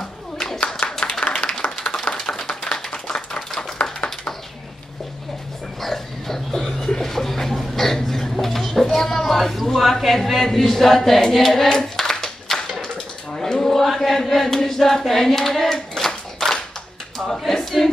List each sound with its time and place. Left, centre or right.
0.8 s clapping: centre
2.1 s a sound: centre
2.7 s clapping: left
5.8 s dog: centre
6.9 s a sound: centre
11.3 s clapping: centre
12.9 s chant: centre
17.5 s choir: centre